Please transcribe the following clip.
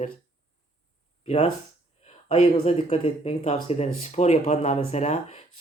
Biraz ayınıza dikkat etmeyi tavsiye ederim. Spor yapanlar mesela.